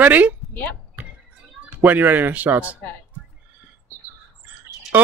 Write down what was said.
Ready? Yep. When you're ready, start. Okay.